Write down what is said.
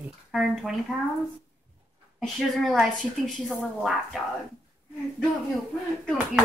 120 pounds. And she doesn't realize, she thinks she's a little lap dog. Don't you? Don't you?